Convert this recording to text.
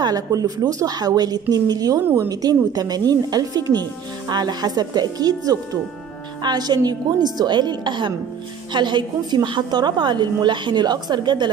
على كل فلوسه حوالي 2,280,000 جنيه على حسب تأكيد زوجته. عشان يكون السؤال الأهم، هل هيكون في محطة رابعة للملحن الأكثر جدلا؟